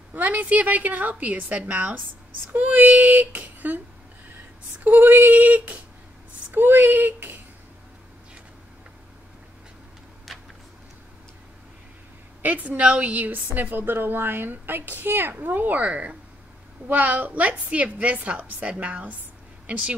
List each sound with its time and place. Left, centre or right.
0.1 s a woman's voice: right
1.5 s a woman's voice: right
2.5 s a woman's voice: right
12.4 s a woman's voice: right
15.8 s a woman's voice: right